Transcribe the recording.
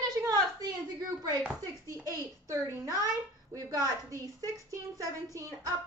Finishing off CNC Group Break 6839, we've got the 16-17 Upper.